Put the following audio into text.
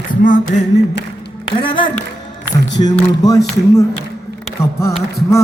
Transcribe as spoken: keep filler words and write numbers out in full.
Benim. Beraber. Saçımı başımı kapatma.